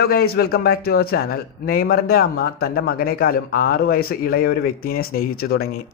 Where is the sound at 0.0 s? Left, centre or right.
Left.